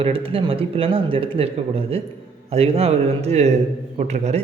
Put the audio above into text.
ஒரு இடத்துல மதிப்பு இல்லைன்னா அந்த இடத்துல இருக்கக்கூடாது. அதுக்கு தான் அவர் வந்து போட்டிருக்காரு.